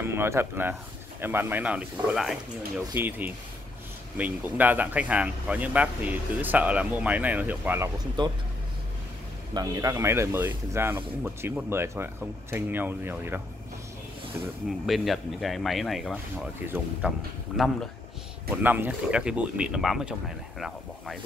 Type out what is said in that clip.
Em nói thật là em bán máy nào thì cũng có lãi, nhưng mà nhiều khi thì mình cũng đa dạng khách hàng. Có những bác thì cứ sợ là mua máy này nó hiệu quả lọc nó không tốt bằng những các cái máy đời mới. Thực ra nó cũng 19 110 thôi, không chênh nhau nhiều gì đâu. Bên Nhật những cái máy này các bác họ chỉ dùng tầm năm thôi, một năm nhé, thì các cái bụi mịn nó bám vào trong này này là họ bỏ máy.